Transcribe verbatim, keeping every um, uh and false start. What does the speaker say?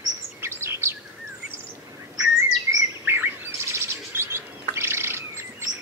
(no speech)